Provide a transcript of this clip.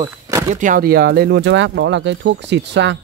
Tiếp theo thì lên luôn cho bác đó là cái thuốc xịt xoang.